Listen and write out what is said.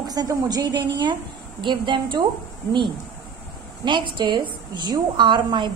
Books हैं तो मुझे ही देनी है, give them to me. Next is you are my.